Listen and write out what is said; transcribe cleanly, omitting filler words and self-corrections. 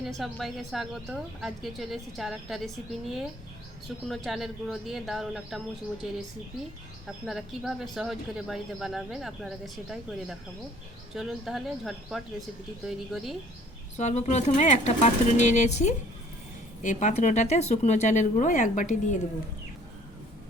সবাইকে স্বাগত। আজকে চলে এসেছি আর একটা রেসিপি নিয়ে, শুকনো চালের গুঁড়ো দিয়ে দারুণ একটা মুচমুচে রেসিপি। আপনারা কিভাবে সহজ করে বাড়িতে বানাবেন আপনারাকে সেটাই করে দেখাবো। চলুন তাহলে ঝটপট রেসিপিটি তৈরি করি। সর্বপ্রথমে একটা পাত্র নিয়ে নিয়েছি। এই পাত্রটাতে শুকনো চালের গুঁড়ো এক বাটি দিয়ে দেবো।